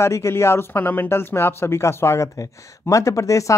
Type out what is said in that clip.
के लिए आरुष फंडामेंटल्स में आप सभी का स्वागत है। मध्य प्रदेश।